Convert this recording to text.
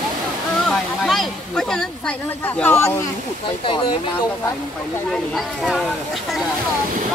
ไม่เพราะฉะนั้นใส่เลยค่ะ เดี๋ยวเอานิ้วอุดไปก่อนแล้วน้ำก็ใส่ลงไปเรื่อยๆนะเออ